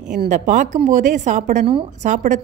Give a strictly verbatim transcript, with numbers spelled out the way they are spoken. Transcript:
இந்த பார்க்கும்போதே சாப்பிடணும், சாப்பிட.